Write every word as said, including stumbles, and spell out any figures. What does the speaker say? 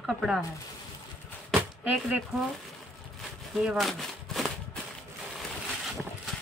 कपड़ा है। एक देखो ये वाला।